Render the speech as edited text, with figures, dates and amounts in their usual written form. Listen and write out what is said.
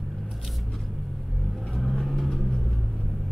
(no speech)